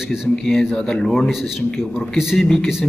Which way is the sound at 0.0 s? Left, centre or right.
Centre.